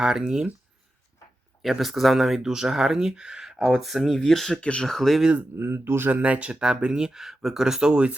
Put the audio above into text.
Гарні. Я би сказав, навіть дуже гарні. А от самі віршики жахливі, дуже нечитабельні, використовуються.